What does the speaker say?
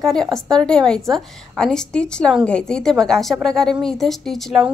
प्रकारे अस्तर ठेवायचं आणि स्टिच लावून घ्यायचं. इथे बघा, अशा प्रकारे मी इथे स्टिच लावून.